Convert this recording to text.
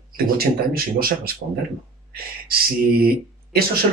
Tengo 80 años y no sé responderlo. Si eso se